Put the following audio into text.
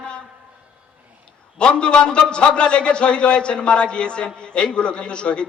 বন্ধু বান্ধব ঝগড়া লেগে শহীদ হয়েছেন, মারা গিয়েছেন, এইগুলো কিন্তু শহীদ।